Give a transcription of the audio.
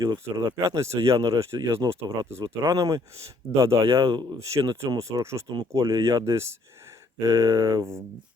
Середа, п'ятниця. Я нарешті знов став грати з ветеранами. Да, я ще на цьому 46-му колі я десь в